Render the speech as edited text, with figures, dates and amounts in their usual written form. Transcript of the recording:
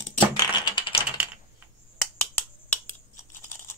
(no speech)